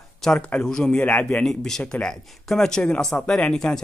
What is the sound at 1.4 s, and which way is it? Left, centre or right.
Speech, centre.